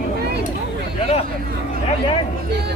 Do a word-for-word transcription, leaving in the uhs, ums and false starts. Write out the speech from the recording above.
เดี๋ยวนะแดงแดง